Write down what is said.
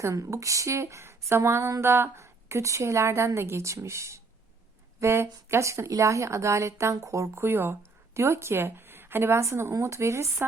Bu kişi zamanında kötü şeylerden de geçmiş ve gerçekten ilahi adaletten korkuyor. Diyor ki hani ben sana umut verirsem.